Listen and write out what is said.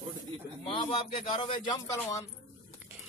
माँ बाप के घर में जम पहलवान।